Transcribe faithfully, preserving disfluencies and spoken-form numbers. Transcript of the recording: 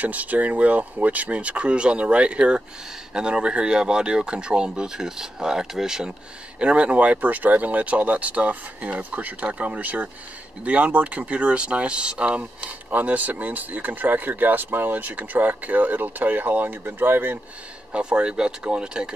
Steering wheel, which means cruise on the right here, and then over here you have audio control and Bluetooth uh, activation, intermittent wipers, driving lights, all that stuff. You know, of course your tachometers here. The onboard computer is nice um, on this. It means that you can track your gas mileage, you can track, uh, it'll tell you how long you've been driving, how far you've got to go on a tank.